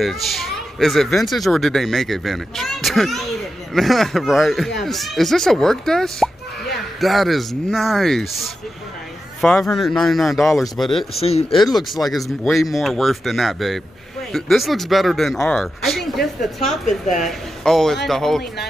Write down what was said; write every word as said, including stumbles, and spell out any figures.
Is it vintage or did they make it vintage? They made it vintage. Right? Yeah. Is, is this a work desk? Yeah. That is nice. Super nice. five hundred ninety-nine dollars, but it seems it looks like it's way more worth than that, babe. Wait. Th- this looks better than ours. I think just the top is that. Oh, it's the whole.